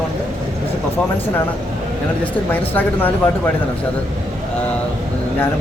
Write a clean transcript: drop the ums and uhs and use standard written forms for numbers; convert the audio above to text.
പക്ഷേ പെർഫോമൻസിനാണ് ഞങ്ങൾ ജസ്റ്റ് ഒരു മൈനസ് ട്രാക്കായിട്ട് നാല് പാട്ട് പാടിയതാണ്. പക്ഷെ അത് ഞാനും.